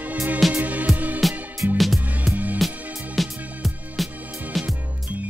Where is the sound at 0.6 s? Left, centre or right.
Right.